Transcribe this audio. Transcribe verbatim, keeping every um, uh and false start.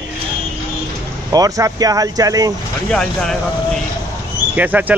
और साहब क्या हाल चाल है? बढ़िया हाल चाल है साहब। कैसा चल।